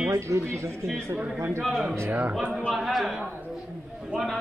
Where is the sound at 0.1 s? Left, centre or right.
Right.